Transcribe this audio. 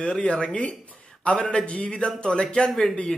കയറി ഇറങ്ങി അവരുടെ ജീവിതം തൊലയ്ക്കാൻ വേണ്ടി.